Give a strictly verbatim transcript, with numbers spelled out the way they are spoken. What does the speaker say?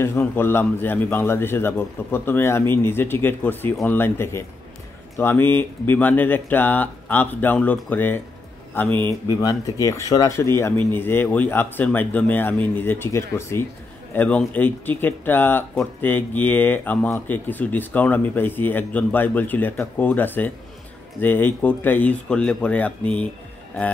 করলাম যে আমি বাংলাদেশে যাব। তো প্রথমে আমি নিজে টিকিট করছি অনলাইন থেকে। তো আমি বিমানের একটা অ্যাপস ডাউনলোড করে আমি বিমান থেকে সরাসরি আমি নিজে ওই অ্যাপসের মাধ্যমে আমি নিজে টিকিট করছি এবং এই টিকিটটা করতে গিয়ে আমাকে কিছু ডিসকাউন্ট আমি পাইছি। একজন ভাই বলছিল একটা কোড আছে যে এই কোডটা ইউজ করলে পরে আপনি।